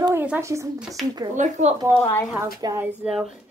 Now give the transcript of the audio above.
No, it's actually something secret. Look what ball I have, guys, though.